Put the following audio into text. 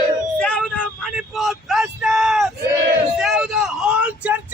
Save the Manipur pastors! Save the whole church.